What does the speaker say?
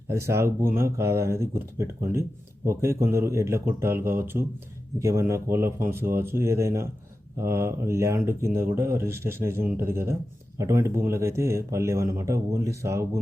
అది సాగు భూమా కాదా అనేది గుర్తుపెట్టుకోండి. ఓకే, కొందరు ఎడ్ల కొట్టాలు కావచ్చు, ఇంకేమైనా కోళ్ళ ఫార్మ్స్ కావచ్చు, ఏదైనా ల్యాండ్ కింద కూడా రిజిస్ట్రేషన్ అయితే ఉంటుంది కదా, అటువంటి భూములకైతే పడలేవన్నమాట. ఓన్లీ సాగు భూమి.